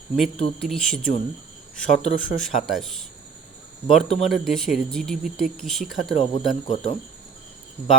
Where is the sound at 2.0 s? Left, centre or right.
Centre.